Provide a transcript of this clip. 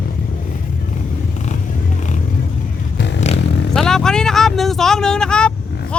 สำหรับคันนี้นะครับ 121 นะครับ